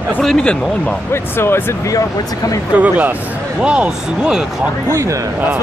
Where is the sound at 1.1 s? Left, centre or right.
Left.